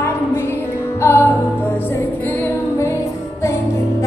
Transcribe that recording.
Me over the dreaming, thinking.